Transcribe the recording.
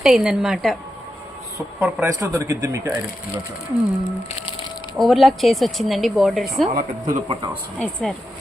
అయిందనమాట. Super price లో దొరికిద్ది మీకు ఐటమ్. ఇదిగో చూడండి. ఓవర్లాక్ చేసి వచ్చిందండి బార్డర్స్. చాలా పెద్ద దుప్పట్టా వస్తుంది. Yes sir.